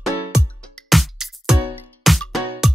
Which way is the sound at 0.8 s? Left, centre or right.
Centre.